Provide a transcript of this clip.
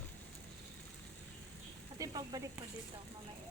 Ate, pagbalik ko dito, mamaya.